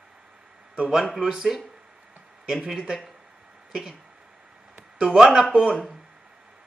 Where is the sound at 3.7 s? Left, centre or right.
Centre.